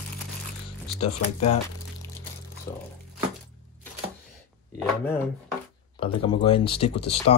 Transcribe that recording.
Stuff like that. So yeah, man. I think I'm gonna go ahead and stick with the stock.